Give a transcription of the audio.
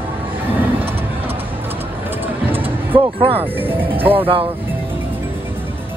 Go across, $12.